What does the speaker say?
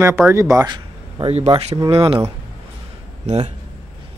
É a parte de baixo. A parte de baixo não tem problema não, né?